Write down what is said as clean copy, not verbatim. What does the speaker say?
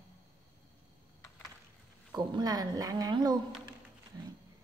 Cũng là lá ngắn luôn. Đấy.